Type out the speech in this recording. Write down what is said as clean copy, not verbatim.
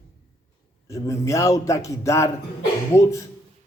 Żebym miał taki dar móc.